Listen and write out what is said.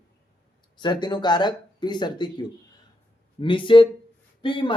શરતીનું કારક પી શરતી ક્યુ. નિષેધ પી.